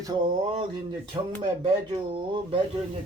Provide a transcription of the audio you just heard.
계속 이제 경매 매주 매주 이제.